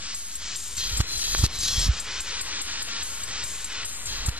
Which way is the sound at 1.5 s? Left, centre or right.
Centre.